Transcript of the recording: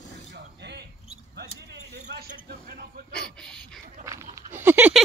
Vas-y, les vaches, elles te prennent en photo.